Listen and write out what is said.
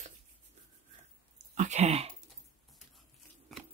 Okay.